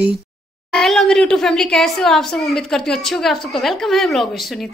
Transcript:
Hello मेरी YouTube family, कैसे हो आप सब? उम्मीद करती हूँ अच्छे होंगे। आप सबका welcome है ब्लॉग विद सुनीता।